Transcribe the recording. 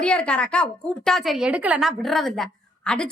இருக்காரு அக்கா. கூப்பிட்டா சரி, எடுக்கலன்னா விடுறது இல்ல. அடிச்சு.